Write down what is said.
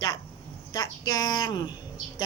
จะแกง